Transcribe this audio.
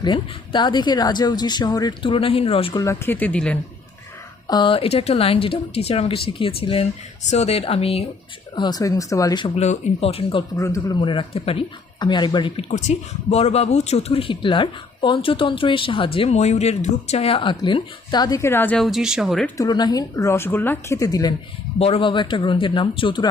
তা দেখে রাজা উজির শহরের তুলনাহীন রসগোল্লা খেতে দিলেন। এটা একটা লাইন যেটা আমার টিচার আমাকে শিখিয়েছিলেন, সো that আমি সৈয়দ মুজতবা আলীর সবগুলো ইম্পর্টেন্ট গল্পগ্রন্থগুলো মনে রাখতে পারি। আমি আরেকবার রিপিট করছি। বড়বাবু চতুর হিটলার পঞ্চতন্ত্রের সাহায্যে ময়ূরের ধূপছায়া আঁকলেন, তা দেখে রাজা উজির শহরের তুলনাহীন রসগোল্লা খেতে দিলেন। বড়বাবু একটা গ্রন্থের নাম, চতুর।